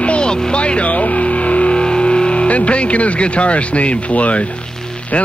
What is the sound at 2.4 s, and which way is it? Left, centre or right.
Speech, left.